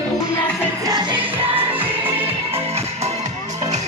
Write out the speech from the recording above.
На серця дитячі.